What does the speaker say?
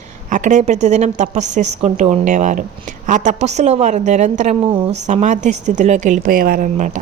అక్కడే ప్రతిదినం తపస్సు చేసుకుంటూ ఉండేవారు. ఆ తపస్సులో వారు నిరంతరము సమాధి స్థితిలోకి వెళ్ళిపోయేవారు అనమాట.